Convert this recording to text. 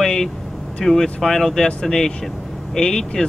Way to its final destination. 8 is